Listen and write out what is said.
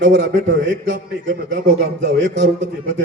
નવરા બેઠા હોય, એક ગામ નહીં, ગમે ગામો ગામ જાઓ, એક હારું નથી બધે.